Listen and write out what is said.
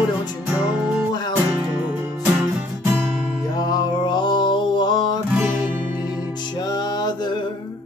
Don't you know how it goes? We are all walking each other.